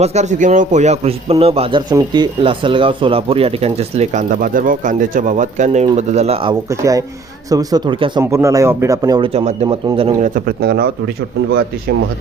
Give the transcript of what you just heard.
नमस्कार शेतकरी, पोया कृषी उत्पन्न बाजार समिती लासलगाव सोलापूर या ठिकाणचे असले कांदा बाजारभाव, कांद्याच्या भावात काय नवीन बदल झाला, आवक कशी आहे, सविस्तर थोडक्यात संपूर्ण लाईव्ह अपडेट आपण एवढ्याच्या माध्यमातून जाणून घेण्याचा प्रयत्न करणार आहोत. थोडी शॉर्ट पण बघा, अतिशय.